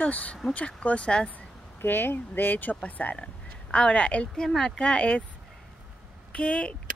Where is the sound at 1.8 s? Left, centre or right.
Left; by 4.3 s centre.